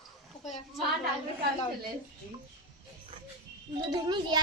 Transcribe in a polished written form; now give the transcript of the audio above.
মা ডাকবে, আমি চলে এসেছি। দুধ।